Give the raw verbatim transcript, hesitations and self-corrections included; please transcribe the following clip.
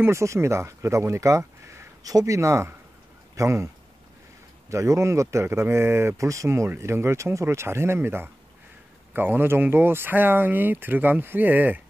힘을 쏟습니다. 그러다 보니까 소비나 병, 자, 요런 것들, 그 다음에 불순물 이런 걸 청소를 잘 해냅니다. 그러니까 어느 정도 사양이 들어간 후에.